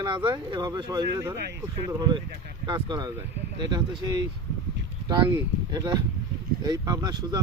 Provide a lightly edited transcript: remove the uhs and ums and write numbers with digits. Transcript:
না যায়, এভাবে সবাই মিলে ধরে খুব সুন্দরভাবে কাজ করা যায়। এটা হচ্ছে সেই টাঙ্গি, এটা এই পাবনা সুজা।